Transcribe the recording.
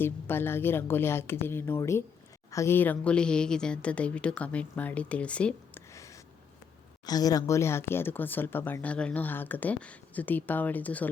ಸಿಂಪಲ್ಲಾಗಿ ರಂಗೋಲಿ ಹಾಕಿದ್ದೀನಿ ನೋಡಿ. ಹಾಗೆ ಈ ರಂಗೋಲಿ ಹೇಗಿದೆ ಅಂತ ದಯವಿಟ್ಟು ಕಮೆಂಟ್ ಮಾಡಿ ತಿಳಿಸಿ. ಹಾಗೆ ರಂಗೋಲಿ ಹಾಕಿ ಅದಕ್ಕೊಂದು ಸ್ವಲ್ಪ ಬಣ್ಣಗಳನ್ನು ಹಾಕಿದೆ. ಇದು ದೀಪಾವಳಿದು ಸ್ವಲ್ಪ.